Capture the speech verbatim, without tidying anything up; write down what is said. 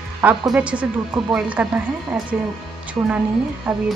आपको भी अच्छे से दूध को बॉईल करना है, ऐसे छूना नहीं है। अब ये।